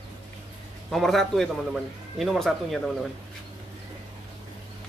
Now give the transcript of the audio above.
Nomor 1 ya teman-teman. Ini nomor satunya teman-teman.